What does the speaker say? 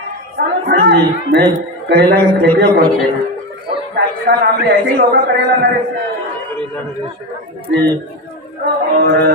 हाँ जी, मैं करेला की खेती करते हैं। का नाम भी ऐसे ही होगा, करेला नरेश। जी। और।